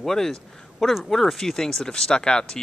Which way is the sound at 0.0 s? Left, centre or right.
Centre.